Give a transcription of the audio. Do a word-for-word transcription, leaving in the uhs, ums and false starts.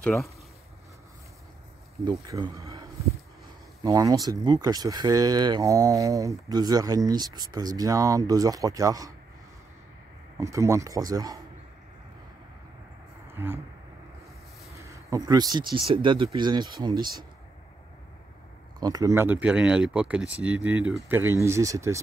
Là. Donc euh, normalement cette boucle elle se fait en deux heures trente si tout se passe bien, deux heures trois quarts, un peu moins de trois heures. Voilà. Donc le site il date depuis les années soixante-dix, quand le maire de Périgny à l'époque a décidé de pérenniser cet espace.